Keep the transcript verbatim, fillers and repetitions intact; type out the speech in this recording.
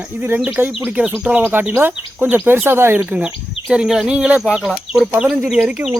இது ரெண்டு கை பிடிக்கிற சுற்றளவை காட்டிலும் கொஞ்சம் பெருசாக தான் இருக்குங்க. சரிங்களா? நீங்களே பார்க்கலாம். ஒரு பதினஞ்சு அடி வரைக்கும் உங்களுக்கு.